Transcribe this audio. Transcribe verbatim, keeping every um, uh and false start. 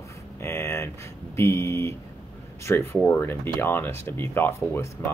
and be straightforward and be honest and be thoughtful with my